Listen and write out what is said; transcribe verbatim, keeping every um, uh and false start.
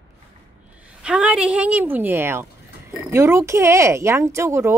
항아리 행인분이에요. 요렇게 양쪽으로.